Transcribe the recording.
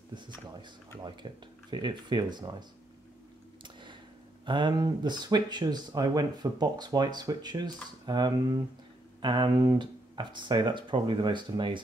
This is nice. I like it. It feels nice. The switches, I went for Box White switches, and I have to say that's probably the most amazing.